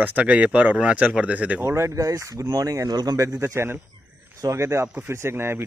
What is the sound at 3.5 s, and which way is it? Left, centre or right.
Speech, right.